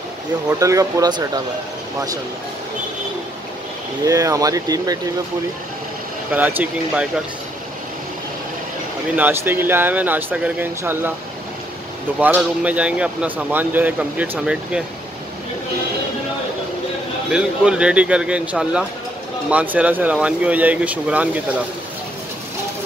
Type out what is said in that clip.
ये होटल का पूरा सेटअप है माशाल्लाह। ये हमारी टीम बैठी हुई है पूरी, कराची किंग बाइकर्स। अभी नाश्ते के लिए आए हुए हैं, नाश्ता करके इंशाल्लाह दोबारा रूम में जाएंगे, अपना सामान जो है कंप्लीट समेट के बिल्कुल रेडी करके इंशाल्लाह मानसेरा से रवानगी हो जाएगी शुक्रान की तरफ।